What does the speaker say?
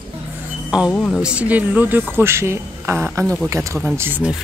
En haut, on a aussi les lots de crochets à 1,99 €